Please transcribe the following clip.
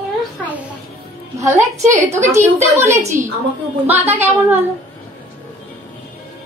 ভালো লাগছে? তোকে টিপতে বলেছি। মাথা কেমন ভালো।